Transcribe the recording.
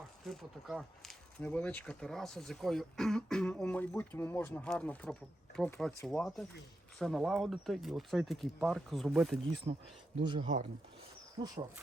Типу така невеличка тераса, з якою у майбутньому можна гарно пропрацювати, все налагодити і оцей такий парк зробити дійсно дуже гарним. Ну що,